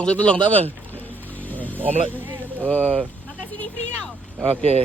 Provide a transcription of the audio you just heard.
Saya tolong tak apa. Orang Melayu. Makan sini free tau. Okey.